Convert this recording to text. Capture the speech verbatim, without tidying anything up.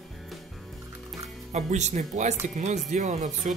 Обычный пластик, но сделано все.